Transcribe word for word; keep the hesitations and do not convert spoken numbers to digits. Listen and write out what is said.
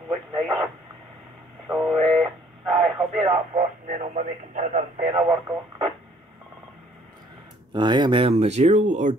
Look nice. So, uh, aye, I'll do that first and then I'll maybe consider antenna work on. I M M zero or